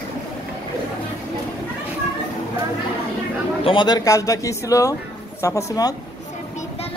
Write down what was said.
তোমাদের কাজটা কি ছিল সাফা সিমাত?